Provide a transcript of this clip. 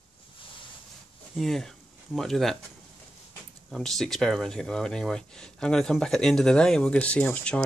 Yeah, I might do that. I'm just experimenting at the moment anyway. I'm going to come back at the end of the day and we're going to see how much charge.